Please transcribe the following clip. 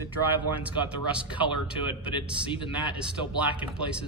The driveline's got the rust color to it, but it's even that is still black in places.